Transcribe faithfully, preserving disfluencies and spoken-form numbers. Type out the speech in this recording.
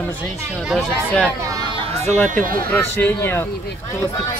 Женщина даже вся в золотых украшениях, просто.